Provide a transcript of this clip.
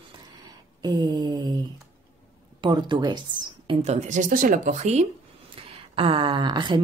portugués. Entonces, esto se lo cogí a